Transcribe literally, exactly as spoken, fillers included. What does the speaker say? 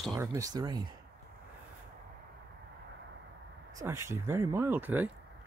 Far I've missed the rain. It's actually very mild today.